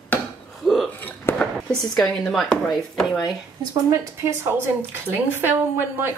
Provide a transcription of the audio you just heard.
This is going in the microwave anyway. Is one meant to pierce holes in cling film when